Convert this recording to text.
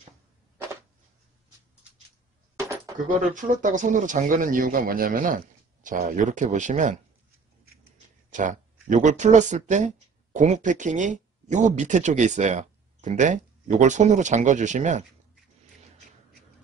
그거를 풀었다고 손으로 잠그는 이유가 뭐냐면은, 자, 요렇게 보시면, 자, 요걸 풀었을 때 고무 패킹이 요 밑에 쪽에 있어요. 근데 요걸 손으로 잠궈 주시면